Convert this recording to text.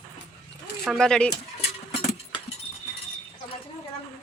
Sambar ready.